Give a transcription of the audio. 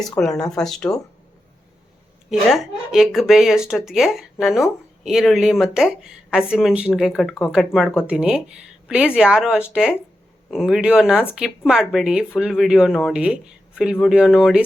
ಬೇಯಿಸ್ಕೊಳ್ಳೋಣ first. ಈಗ egg ಬೇಯೋಷ್ಟೊತ್ತಿಗೆ ನಾನು ಈರುಳ್ಳಿ ಮತ್ತು ಹಸಿಮೆಣ್ಸಿನ್ಕಾಯಿ ಕಟ್ ಮಾಡ್ಕೊತೀನಿ. ಪ್ಲೀಸ್ ಯಾರೂ ಅಷ್ಟೇ ವಿಡಿಯೋನ ಸ್ಕಿಪ್ ಮಾಡಬೇಡಿ, ಫುಲ್ ವಿಡಿಯೋ ನೋಡಿ, ಫುಲ್ ವಿಡಿಯೋ ನೋಡಿ.